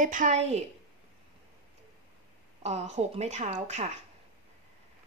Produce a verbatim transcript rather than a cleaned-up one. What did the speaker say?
ไพ่ หกไม้เท้าค่ะ